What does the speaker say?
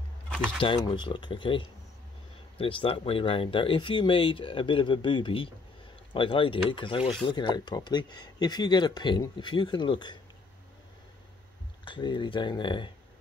Is downwards, look, okay? And it's that way round. Now, if you made a bit of a booby, like I did, because I wasn't looking at it properly, if you get a pin, if you can look clearly down there,